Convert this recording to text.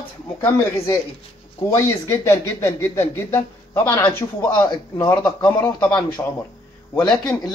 مكمل غذائي كويس جدا جدا جدا جدا. طبعا هنشوفه بقى النهارده الكاميرا، طبعا مش عمر، ولكن.